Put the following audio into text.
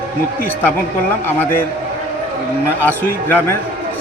মূর্তি স্থাপন করলাম আমাদের আশুই গ্রামের।